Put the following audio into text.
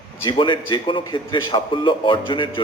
জীবনের যে কোনো ক্ষেত্রে সাফল্য অর্জনের জন্য।